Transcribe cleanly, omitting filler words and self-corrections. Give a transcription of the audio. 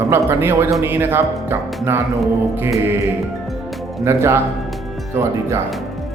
สำหรับคันนี้เอาไว้เท่านี้นะครับกับ Nano K นะจ๊ะ สวัสดีจ้ะ